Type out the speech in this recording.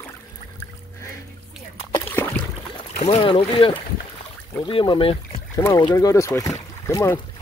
Come on, over here. Over here, my man. Come on, we're going to go this way. Come on.